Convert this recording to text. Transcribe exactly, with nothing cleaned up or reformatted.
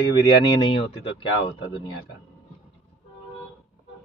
की बिरयानी नहीं होती तो क्या होता दुनिया का।